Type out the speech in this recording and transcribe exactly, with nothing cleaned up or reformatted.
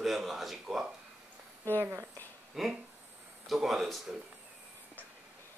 フレームの端っこは？見えない。ん？どこまで映ってる？